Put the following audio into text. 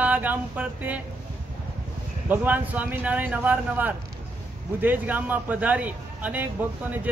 આ ગામ પર તે ભગવાન સ્વામિનારાયણ અવારનવાર બુધેજ ગામમાં પધારી અનેક ભક્તોને જે